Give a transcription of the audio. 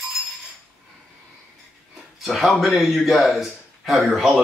So how many of you guys have your holiday